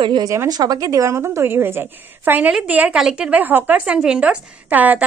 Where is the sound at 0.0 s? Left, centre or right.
Right.